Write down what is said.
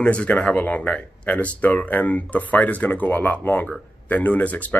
Nunes is going to have a long night, and the fight is going to go a lot longer than Nunes expects.